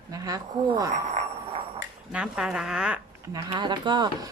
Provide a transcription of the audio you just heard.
นะคะคั่ว น้ำปลาร้านะคะ แล้วก็